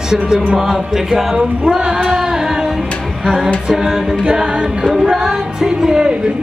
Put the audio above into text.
ฉันจะมอบแต่คำว่า หากเธอต้องการความรักที่ดีกว่า